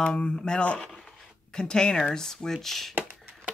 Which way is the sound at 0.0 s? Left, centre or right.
Centre.